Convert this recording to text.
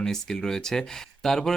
Skill রয়েছে। তারপরে।